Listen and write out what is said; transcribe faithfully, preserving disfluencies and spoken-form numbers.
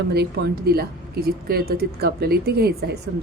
मध्ये एक पॉईंट दिला की जितकं येतं तितकं आपल्याला इथे घ्यायचं आहे. समजा.